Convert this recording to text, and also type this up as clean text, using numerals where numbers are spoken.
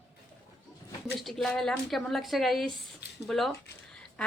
Lipstick লাগাইলাম, কেমন লাগছে guys বলো।